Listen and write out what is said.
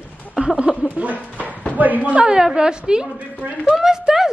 What? You want Hola, Rusty. You want a big friend? ¿Cómo estás,